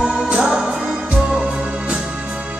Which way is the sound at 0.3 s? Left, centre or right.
Centre.